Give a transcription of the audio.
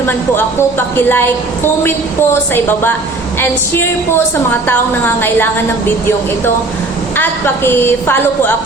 Naman po ako, paki-like, comment po sa ibaba, and share po sa mga taong nangangailangan ng videong ito. At paki-follow po ako.